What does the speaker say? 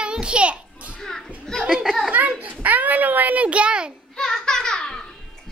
Kick. I want to win again.